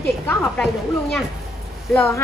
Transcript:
Chị có hộp đầy đủ luôn nha. L2.